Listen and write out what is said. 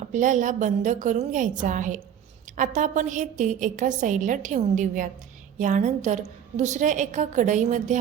आपल्याला बंद करून घ्यायचं आहे. आता आपण हे तीळ एका साईडला ठेवून देऊयात. यानंतर दुसऱ्या एका कढईमध्ये.